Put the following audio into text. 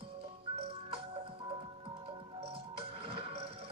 (no speech)